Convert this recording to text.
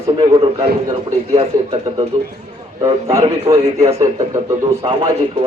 ನರಸಿಂಹೇಗೌಡರ ಕಾಲದಿಂದ ಕೂಡ ಇತಿಹಾಸ ಇರ್ತಕ್ಕಂಥದ್ದು, ಧಾರ್ಮಿಕವಾಗಿ ಇತಿಹಾಸ ಇರ್ತಕ್ಕಂಥದ್ದು, ಸಾಮಾಜಿಕವಾಗಿ.